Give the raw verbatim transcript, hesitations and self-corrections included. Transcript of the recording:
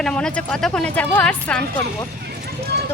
না, মনে হচ্ছে কতক্ষণে যাবো আর স্নান করবো।